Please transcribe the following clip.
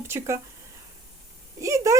І далі.